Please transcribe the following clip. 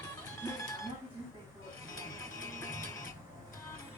เมื่อถามว่าที่ฉันเป็นตัวแทน